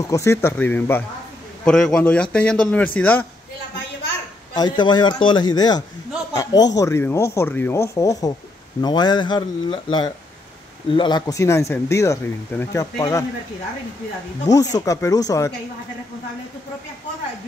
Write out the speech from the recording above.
Cositas, Riven, va. Porque cuando ya estés yendo a la universidad, te las va a llevar. Ahí te vas a llevar todas las ideas. No, ojo, Riven, ojo, Riven, ojo, ojo. No vaya a dejar la cocina encendida, Riven. Tenés que apagar. La universidad, Riven, cuidadito. Buzo, caperuso. Porque ahí vas a ser responsable de tus propias cosas.